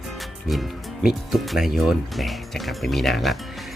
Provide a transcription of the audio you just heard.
มิถุนายนแหมจะกลับไปมีนาละ